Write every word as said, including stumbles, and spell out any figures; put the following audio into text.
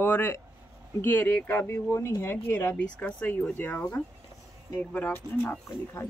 और घेरे का भी वो नहीं है, घेरा भी इसका सही हो जाएगा। एक बार आपने नाप कर दिखा।